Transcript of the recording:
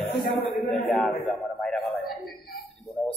আমার মাইরা ফেলায় যদি কোনো।